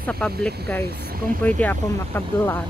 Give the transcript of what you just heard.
Sa public guys, kung pwede ako maka-vlog.